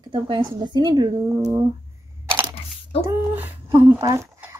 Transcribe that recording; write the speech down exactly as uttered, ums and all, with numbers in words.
Kita buka yang sebelah sini dulu. Oh, lompat.